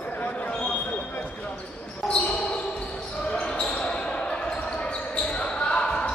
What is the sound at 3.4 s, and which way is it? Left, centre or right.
Basketball bounce, centre.